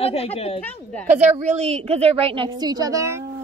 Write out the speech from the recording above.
Okay, good. Because they're right next to each other.